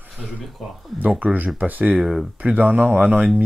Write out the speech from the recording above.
Ça, je veux bien croire. Donc j'ai passé plus d'un an, un an et demi.